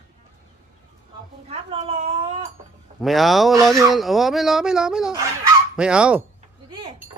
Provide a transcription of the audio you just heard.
ขอบคุณครับรอรอ ไม่เอารอที่รอไม่รอไม่รอไม่รอไม่เอา ดูดิ